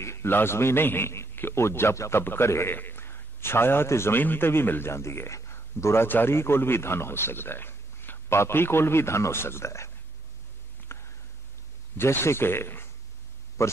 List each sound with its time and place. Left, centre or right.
0.0 s a man's voice: left
10.9 s a sound: left
12.0 s a man's voice: left